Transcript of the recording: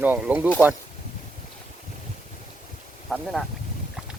น้องลองดูก่อน ทันไหมนะ